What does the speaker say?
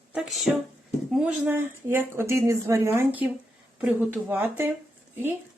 Так що можна, як один із варіантів, приготувати і